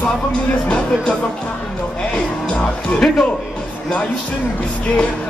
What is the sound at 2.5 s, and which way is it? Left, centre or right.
Music, left.